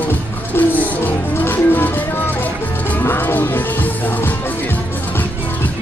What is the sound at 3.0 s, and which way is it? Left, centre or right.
Music, left.